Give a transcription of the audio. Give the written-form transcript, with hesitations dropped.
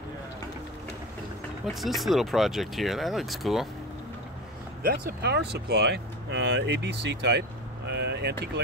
What's this little project here? That looks cool. That's a power supply, ABC type, antique.